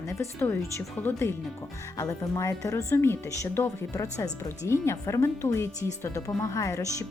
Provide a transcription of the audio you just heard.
Не вистоюючи в холодильнику, але ви маєте розуміти, що довгий процес бродіння ферментує тісто, допомагає розщепити.